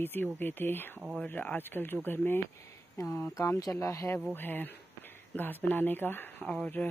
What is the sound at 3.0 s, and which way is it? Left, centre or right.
Speech, left.